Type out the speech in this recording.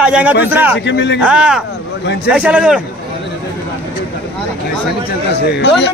आ जाएगा दूसरा. हाँ, कशाला जोड? ऐसा नहीं चलता.